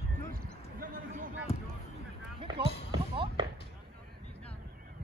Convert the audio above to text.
Pick up, come on.